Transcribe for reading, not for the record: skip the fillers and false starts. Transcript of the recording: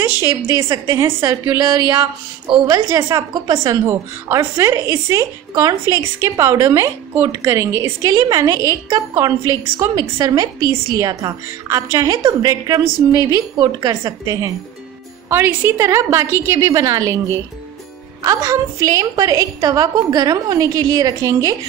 Shape दे सकते हैं, circular या ओवल, जैसा आपको पसंद हो। और फिर इसे कॉर्नफ्लेक्स के पाउडर में कोट करेंगे। इसके लिए मैंने 1 कप कॉर्नफ्लेक्स को मिक्सर में पीस लिया था। आप चाहें तो ब्रेड क्रम्स में भी कोट कर सकते हैं। और इसी तरह बाकी के भी बना लेंगे। अब हम फ्लेम पर एक तवा को गर्म होने के लिए रखेंगे।